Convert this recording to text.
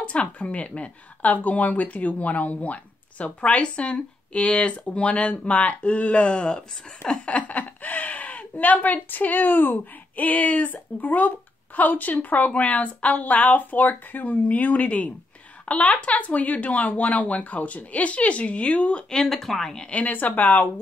One-time commitment of going with you one-on-one. So pricing is one of my loves. Number two is group coaching programs allow for community. A lot of times when you're doing one-on-one coaching, it's just you and the client, and it's about